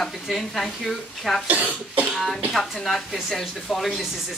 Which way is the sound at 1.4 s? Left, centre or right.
Right.